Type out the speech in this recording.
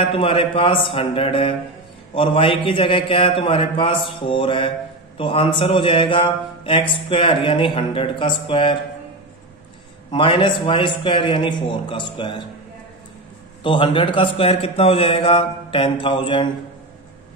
तुम्हारे पास 100 है और y की जगह क्या है तुम्हारे पास 4 है, तो आंसर हो जाएगा x square यानी 100 का square minus Y square यानी 4 का स्क्वायर। तो 100 का स्क्वायर कितना हो जाएगा 10,000।